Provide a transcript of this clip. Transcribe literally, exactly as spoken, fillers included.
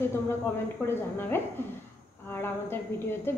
তোমরা কমেন্ট করে জানাবে। আর আমাদের ভিডিওতে।